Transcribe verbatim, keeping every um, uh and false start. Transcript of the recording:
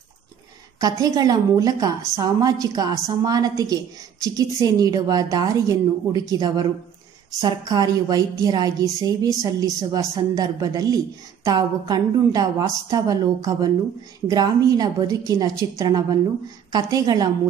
ಕಥೆಗಳ ಮೂಲಕ ಸಾಮಾಜಿಕ ಅಸಮಾನತೆಗೆ ಚಿಕಿತ್ಸೆ ನೀಡುವ ದಾರಿಯನ್ನು ಹುಡುಕಿದವರು. ಸರ್ಕಾರಿ ವೈದ್ಯರಾಗಿ ಸೇವೆ ಸಲ್ಲಿಸುವ ಸಂದರ್ಭದಲ್ಲಿ ತಾವು ಕಂಡುಂಡ ವಾಸ್ತವ ಲೋಕವನ್ನು, ಗ್ರಾಮೀಣ ಬದುಕಿನ ಚಿತ್ರಣವನ್ನು ಕಥೆಗಳ.